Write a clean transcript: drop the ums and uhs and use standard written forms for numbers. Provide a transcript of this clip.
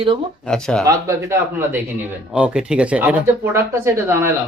দেবো। আচ্ছা, বাদ বাকিটা আপনারা দেখে নেবেন। ওকে, ঠিক আছে। আমার যে প্রোডাক্ট আছে এটা জানালাম।